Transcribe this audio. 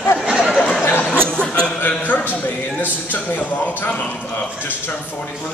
And it occurred to me, and this it took me a long time, I'm just turned 40.